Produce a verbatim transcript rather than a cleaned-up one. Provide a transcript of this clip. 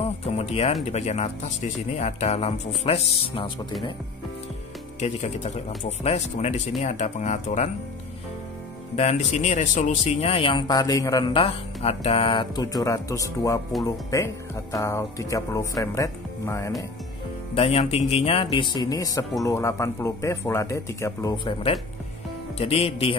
Kemudian di bagian atas di sini ada lampu flash. Nah, seperti ini. Oke, jika kita klik lampu flash, kemudian di sini ada pengaturan. Dan di sini resolusinya yang paling rendah ada tujuh ratus dua puluh p atau tiga puluh frame rate. Nah, ini. Dan yang tingginya di sini sepuluh delapan puluh p Full H D tiga puluh frame rate. Jadi di